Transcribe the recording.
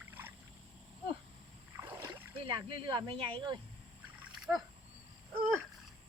นี่หลักเรือๆ แม่ใหญ่เอ้ย